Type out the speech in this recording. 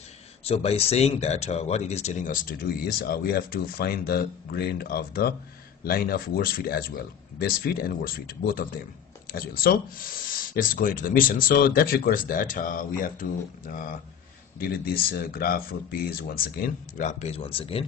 So by saying that, what it is telling us to do is we have to find the gradient of the line of worst fit as well, best fit and worst fit, both of them as well. So let's go into the mission. So that requires that we have to deal with this graph page once again.